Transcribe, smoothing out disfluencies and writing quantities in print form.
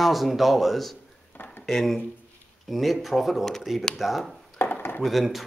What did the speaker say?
$1,000 in net profit or EBITDA within